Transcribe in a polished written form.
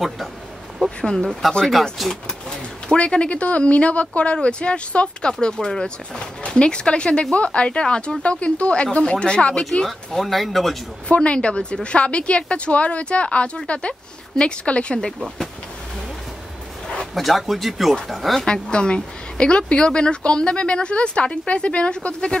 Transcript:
খুব সুন্দর। তারপরে কাজ। পুরো এখানে কিন্তু মিনা ওয়ার্ক করা রয়েছে আর সফট কাপড়ের উপরে রয়েছে। নেক্সট কালেকশন দেখবো। আর এটার আঁচলটাও কিন্তু একদম একটু সাবেকি। 4900। 4900, সাবেকি একটা ছোঁয়া রয়েছে আঁচলটাতে। নেক্সট কালেকশন দেখবো। যা খুলছি পিওরটা, হ্যাঁ। একদমই, এগুলো পিওর বেনারসি, কম দামে বেনারসি। স্টার্টিং প্রাইসে বেনারসি কত থেকে?